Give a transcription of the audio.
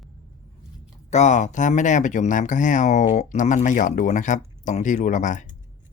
ก็ถ้าไม่ได้เอาไปจุ่มน้ำก็ให้เอาน้ำมันมาหยอดดูนะครับ ตรงที่รูระบาย